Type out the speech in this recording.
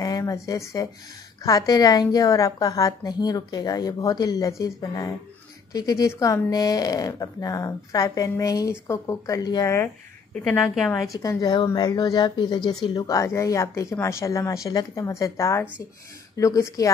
मज़े से खाते रहेंगे और आपका हाथ नहीं रुकेगा। ये बहुत ही लजीज बना है। ठीक है जी, इसको हमने अपना फ्राई पैन में ही इसको कुक कर लिया है, इतना कि हमारी चिकन जो है वो मेल्ट हो जाए, पिज़्ज़ा जैसी लुक आ जाए। ये आप देखिए माशाल्लाह माशाल्लाह कितने मज़ेदार सी लुक इसकी।